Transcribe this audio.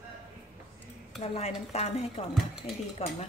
ละลายน้ำตาลให้ก่อนนะให้ดีก่อนนะ